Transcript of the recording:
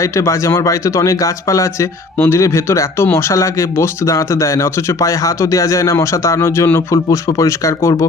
বাজে। আমার বাড়িতে তো অনেক গাছপালা আছে, মন্দিরের ভেতর এত মশা লাগে বসতে দাঁড়াতে দেয় না, অথচ পায়ে হাতও দেওয়া যায় না মশা তাড়ানোর জন্য। ফুল পুষ্প পরিষ্কার করব।